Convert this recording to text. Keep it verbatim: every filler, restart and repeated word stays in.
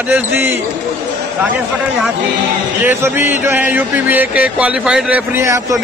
राजेश जी, राजेश पटेल झांसी। ये सभी जो हैं यूपीबीए के क्वालिफाइड रेफरी हैं आप सभी।